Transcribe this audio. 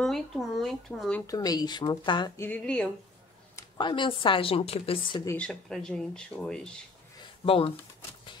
Muito, muito, muito mesmo, tá? E Lili, qual é a mensagem que você deixa pra gente hoje? Bom,